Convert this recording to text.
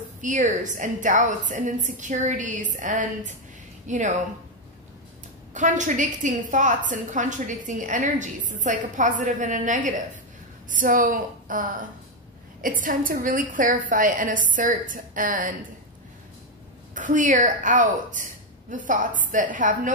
Fears and doubts and insecurities and, you know, contradicting thoughts and contradicting energies. It's like a positive and a negative. So it's time to really clarify and assert and clear out the thoughts that have no